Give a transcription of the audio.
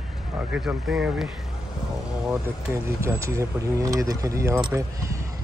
आगे चलते हैं अभी और देखते हैं जी क्या चीज़ें पड़ी हुई हैं। ये देखें जी यहाँ पे।